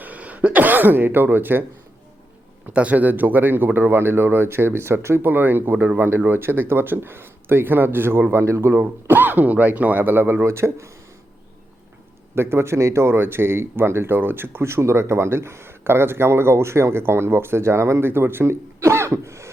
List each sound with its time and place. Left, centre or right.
0.0 s throat clearing: right
2.7 s speech: right
8.7 s speech: right
12.3 s speech: right
18.1 s speech: right
18.8 s cough: right